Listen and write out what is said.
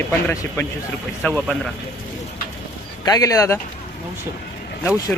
1525 रुपये, 15.25. काय गेले दादा? 900. 900.